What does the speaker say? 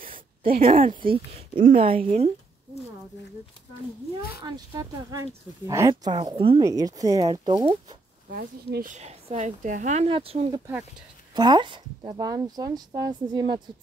Der hat sich immer hin. Genau, der sitzt dann hier, anstatt da reinzugehen. Hä, warum ist er doof? Weiß ich nicht. Der Hahn hat schon gepackt. Was? Sonst saßen sie immer zu